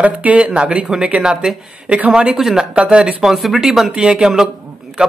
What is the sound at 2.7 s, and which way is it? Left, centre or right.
Speech, right.